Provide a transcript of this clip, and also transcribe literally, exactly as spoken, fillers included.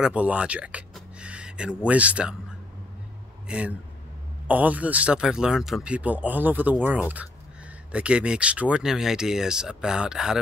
Logic and wisdom and all the stuff I've learned from people all over the world that gave me extraordinary ideas about how to